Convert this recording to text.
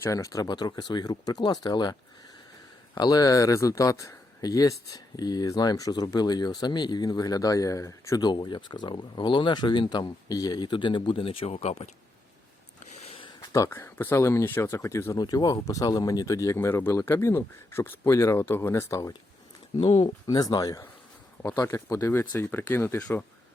Звичайно ж, треба трохи своїх рук прикласти, але результат є, і знаємо, що зробили його самі, і він виглядає чудово, я б сказав би. Головне, що він там є, і туди не буде нічого капати. Так, писали мені ще, оце хотів звернути увагу, писали мені тоді, як ми робили кабіну, щоб спойлера отого не ставити. Ну, не знаю. Отак як подивитися і прикинути, що.